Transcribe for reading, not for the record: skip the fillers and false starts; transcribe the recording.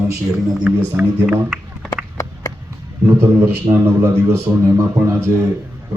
શ્રી હરિના દિવ્ય સાનિધ્યમાં નૂતન વર્ષના નવલા દિવસો, એમાં પણ આજે.